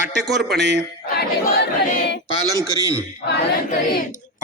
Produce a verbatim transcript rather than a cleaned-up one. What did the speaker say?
काटेकोरपणे पालन करीन.